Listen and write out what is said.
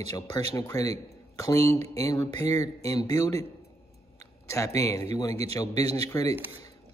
Get your personal credit cleaned and repaired and build it, tap in. If you want to get your business credit